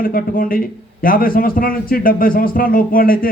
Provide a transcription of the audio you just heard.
కట్టుకోండి. 50 సంవత్సరాల నుంచి 70 సంవత్సరాల లోపు వాళ్ళైతే.